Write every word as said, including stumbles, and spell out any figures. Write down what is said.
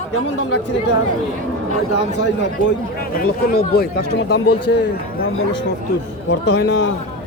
কেমন দাম রাখছেন এটা? দাম চাই নব্বই। এক লক্ষ নব্বই। কাস্টমার দাম বলছে? দাম বলে সত্তর। করতে হয় না।